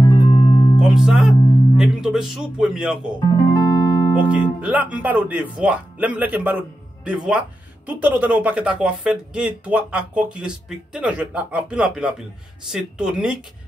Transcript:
Kòm sa, epi m tonbe sou premye ankò. Ok, la m pale w de vwa. Lè ke m pale w de vwa, tout tan ou tande yon pakèt akò ap fèt, gen 3 akò ki respekte nan jwèt la anpil, anpil, anpil. Se tonik.